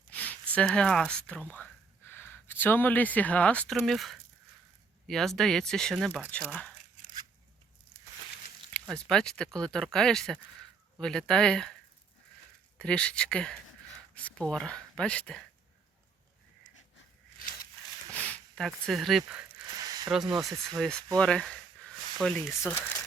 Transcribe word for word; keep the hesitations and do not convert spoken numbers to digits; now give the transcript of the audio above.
Це геаструм. В цьому лісі геаструмів я, здається, ще не бачила. Ось бачите, коли торкаєшся, вилітає трішечки спор. Бачите? Так, цей гриб розносить свої спори по лісу.